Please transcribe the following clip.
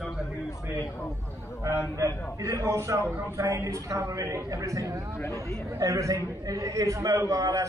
Not a huge vehicle. And is it all self-contained? It's calorie, everything. It's mobile.